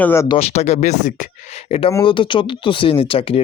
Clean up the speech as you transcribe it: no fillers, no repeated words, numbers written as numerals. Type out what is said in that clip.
1010 টাকা বেসিক। এটা মূলত চতুর্থ শ্রেণীর চাকরি।